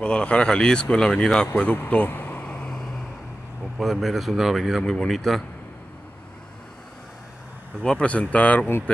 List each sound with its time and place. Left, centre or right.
0.0 s speech: centre
1.6 s vehicle: centre
3.7 s speech: centre
7.8 s speech: centre